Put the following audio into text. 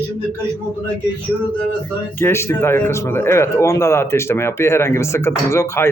Şimdi kış moduna geçiyoruz. Evet sayın Geçtik dayı kısmında. Evet, onda da ateşleme yapıyor. Herhangi bir sıkıntımız yok. Hayır.